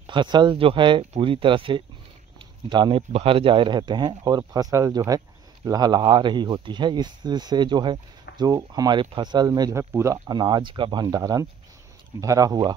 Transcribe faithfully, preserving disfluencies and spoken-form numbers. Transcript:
फसल जो है पूरी तरह से दाने भर जाए रहते हैं और फसल जो है लहलहा रही होती है। इससे जो है जो हमारे फसल में जो है पूरा अनाज का भंडारण भरा हुआ।